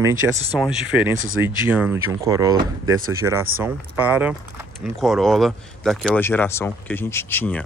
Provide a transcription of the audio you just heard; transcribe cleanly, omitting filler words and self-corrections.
Essas são as diferenças aí de ano de um Corolla dessa geração para um Corolla daquela geração que a gente tinha.